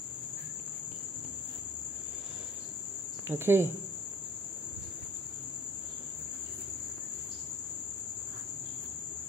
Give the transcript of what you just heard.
Okay.